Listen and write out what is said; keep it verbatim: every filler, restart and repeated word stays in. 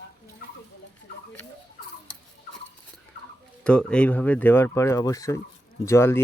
তো এইভাবে দেওয়ার পরে অবশ্যই জল দিয়ে।